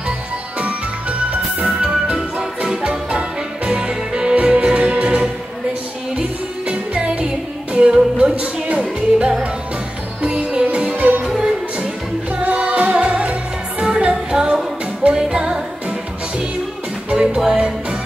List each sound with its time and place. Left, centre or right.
1.6 s music: right
7.0 s music: right
10.2 s music: right
11.2 s music: centre
12.4 s music: right
15.3 s music: centre
17.1 s music: right